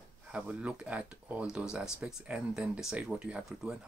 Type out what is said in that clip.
Have a look at all those aspects and then decide what you have to do and